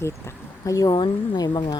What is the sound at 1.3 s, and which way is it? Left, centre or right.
Speech, left.